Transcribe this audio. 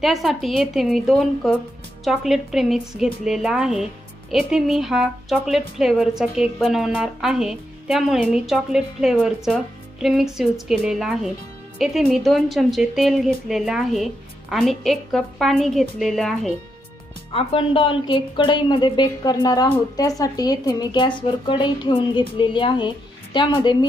त्यासाठी येथे मी 2 cup chocolate premix घेतलेला आहे. येथे मी हा चॉकलेट फ्लेवरचा केक बनवणार आहे, त्यामुळे मी चॉकलेट फ्लेवरचं प्रीमिक्स यूज केलेलं आहे. येथे मी 2 चमचे तेल घेतलेलं आहे आणि 1 कप पाणी घेतलेलं आहे. आपण डॉल केक कढईमध्ये बेक करणार आहोत, त्यासाठी येथे मी गॅसवर कढई ठेवून घेतलेली आहे. त्यामध्ये मी